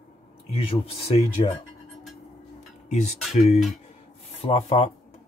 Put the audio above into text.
Usual procedure is to fluff up